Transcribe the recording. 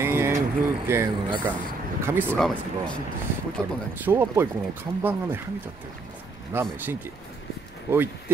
園風景の中、上須ラーメンですけど、これちょっとね、昭和っぽいこの看板がね、はげちゃってるんですよ。ラーメン新規。こう行って。